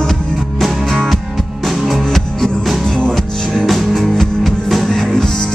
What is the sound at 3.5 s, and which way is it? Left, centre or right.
Music, centre.